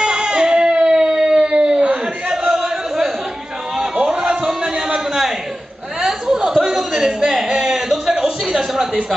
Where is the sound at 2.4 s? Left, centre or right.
Centre.